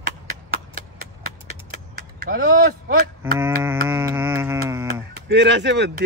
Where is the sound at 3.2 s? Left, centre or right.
Centre.